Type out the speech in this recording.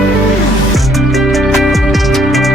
(no speech)